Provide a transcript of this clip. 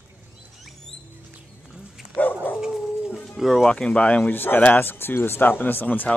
We were walking by and we just got asked to stop into someone's house.